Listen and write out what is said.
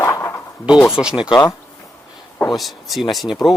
До сошника. Ось ці насіннєпроводи.